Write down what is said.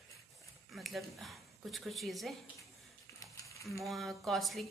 मतलब कुछ कुछ चीज़ें कॉस्टली।